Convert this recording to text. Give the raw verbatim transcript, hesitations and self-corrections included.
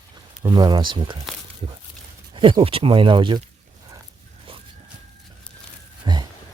얼마나 많습니까? 이거. 엄청 많이 나오죠? 네.